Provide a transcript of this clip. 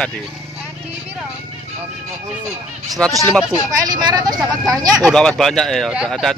Tadi. Tadi piro? 150. Pokoknya 500 dapat banyak. Oh, dapat banyak ya. Hati-hati.